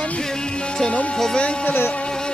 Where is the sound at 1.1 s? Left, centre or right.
Centre.